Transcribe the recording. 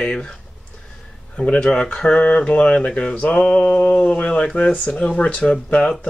I'm going to draw a curved line that goes all the way like this and over to about the